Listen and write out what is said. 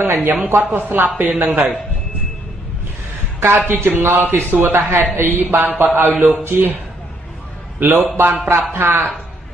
ញញឹម គាត់ក៏ស្លាប់ពេលហ្នឹងទៅ។ កើតជាចម្ងល់ គេសួរថា ហេតុអីបានគាត់ឲ្យលោកជា? លោកបានប្រាប់ថា